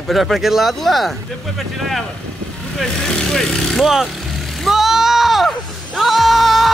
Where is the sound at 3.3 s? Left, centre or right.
Centre.